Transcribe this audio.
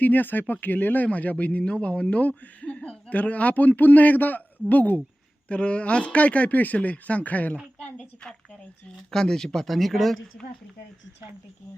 तिने स्वयंपाक केलेला आहे माझ्या बहिणींनो, भावांनो. तर आपण पुन्हा एकदा बघू. तर आज काय काय स्पेशल आहे सांग खायला. कांद्याची पात करायची. कांद्याची पात आणि इकडं बाजरीची भाकरी करायची छानपैकी.